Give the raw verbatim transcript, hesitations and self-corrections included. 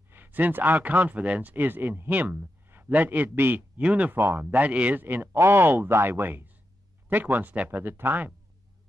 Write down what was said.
Since our confidence is in Him, let it be uniform, that is, in all thy ways. Take one step at a time.